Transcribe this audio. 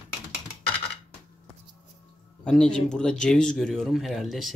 Anneciğim, burada ceviz görüyorum herhalde.